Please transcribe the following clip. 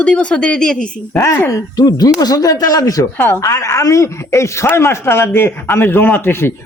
2 বছর ধরে দিয়ে দিছি। হ্যাঁ, তুমি 2 বছর ধরে তালা দিছো? হ্যাঁ। আর আমি এই 6 মাস তালা দিয়ে আমি জমাতেছি।